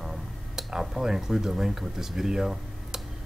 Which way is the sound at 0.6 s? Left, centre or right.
Centre.